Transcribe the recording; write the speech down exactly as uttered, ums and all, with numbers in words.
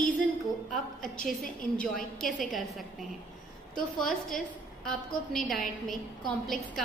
Season को आप अच्छे से एंजॉय कैसे कर सकते हैं। तो फर्स्ट is, आपको अपने डाइट में कॉम्प्लेक्स।